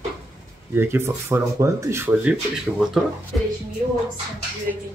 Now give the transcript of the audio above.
E aqui foram quantos folículos que botou? 3.880.